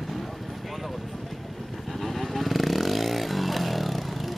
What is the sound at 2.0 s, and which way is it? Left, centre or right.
Vehicle, centre.